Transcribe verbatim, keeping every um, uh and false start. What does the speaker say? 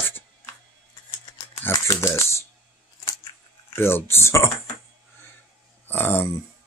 After this build. So, um,